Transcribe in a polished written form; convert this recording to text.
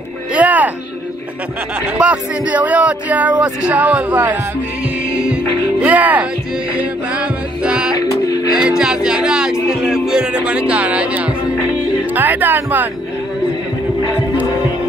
Yeah. Boxing Day, we out here roast fish and whole vibes. Yeah. Hey, Jazzy, I dog still where the corner, I done, man.